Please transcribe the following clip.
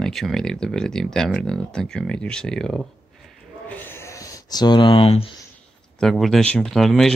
Kömək eləyir də, belə deyim, dəmirdən zaten kömək eləyirsə yox. Sonra tak, burada işim qurtardım.